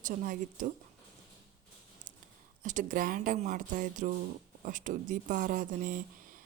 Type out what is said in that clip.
ಚೆನ್ನಾಗಿತ್ತು. ಅಷ್ಟು ಗ್ರ್ಯಾಂಡಾಗಿ ಮಾಡ್ತಾಯಿದ್ರು, ಅಷ್ಟು ದೀಪಾರಾಧನೆ.